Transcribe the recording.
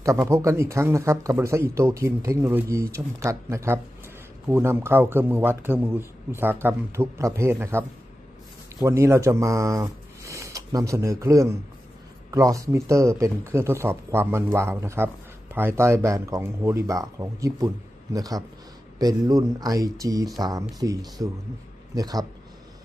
กลับมาพบกันอีกครั้งนะครับ กับบริษัทอิโตคินเทคโนโลยีจำกัดนะครับ ผู้นำเข้าเครื่องมือวัดเครื่องมืออุตสาหกรรมทุกประเภทนะครับ วันนี้เราจะมา นำเสนอเครื่อง Gloss Meter เป็นเครื่องทดสอบความมันวาวนะครับ ภายใต้แบรนด์ของโฮริบะของญี่ปุ่นนะครับ เป็นรุ่น IG 340นะครับ